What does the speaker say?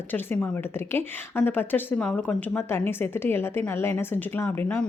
பச்சரிசி மாவு எடுத்திருக்கேன். அந்த பச்சரிசி மாவில் கொஞ்சமாக தண்ணி சேர்த்துட்டு எல்லாத்தையும் நல்லா என்ன செஞ்சுக்கலாம் அப்படின்னா